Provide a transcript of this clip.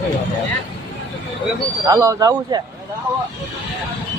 હાલો, જવું છે.